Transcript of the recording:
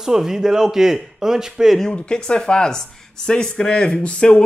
Sua vida, ele é o quê? Anteperíodo. O que que você faz? Você escreve o seu